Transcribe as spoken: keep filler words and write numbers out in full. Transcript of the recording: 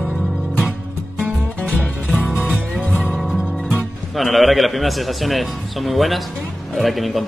Bueno, la verdad que las primeras sensaciones son muy buenas. La verdad que me encontré.